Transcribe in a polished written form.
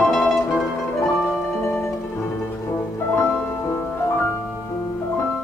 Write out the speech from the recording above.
(no speech)